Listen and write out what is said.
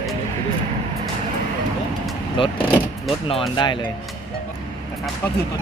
รถนอนได้เลย นะครับก็คือตัว